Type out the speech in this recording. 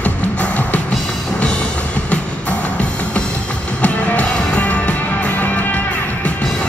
(no speech)